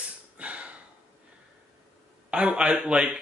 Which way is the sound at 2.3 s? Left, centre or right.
Centre.